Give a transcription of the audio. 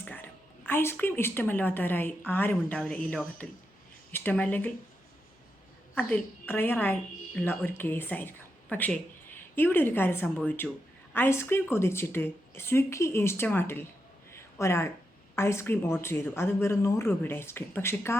നമസ്കാരം. ഐസ്ക്രീം ഇഷ്ടമല്ലാത്തവരായി ആരുമുണ്ടാവില്ല ഈ ലോകത്തിൽ. ഇഷ്ടമല്ലെങ്കിൽ അതിൽ റെയറായുള്ള ഒരു കേസായിരിക്കും. പക്ഷേ ഇവിടെ ഒരു കാര്യം സംഭവിച്ചു. ഐസ്ക്രീം കൊതിച്ചിട്ട് സ്വിഗ്ഗി ഇൻസ്റ്റമാർട്ടിൽ ഒരാൾ ice cream order ചെയ്തു. അത് വെറും 100 രൂപയുടെ ഐസ്ക്രീം. പക്ഷേ.